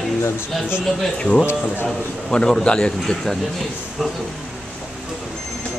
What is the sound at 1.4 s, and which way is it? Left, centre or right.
Speech, left.